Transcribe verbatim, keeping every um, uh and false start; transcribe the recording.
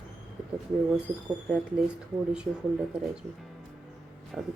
इथं व्यवस्थित कोपऱ्यात लेस थोडीशी फोल्ड करायची. अगदी.